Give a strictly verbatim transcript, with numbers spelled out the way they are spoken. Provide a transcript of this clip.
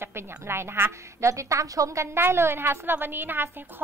จะเป็นอย่างไรนะคะ เดี๋ยวติดตามชมกันได้เลยนะคะสำหรับวันนี้นะคะเซฟ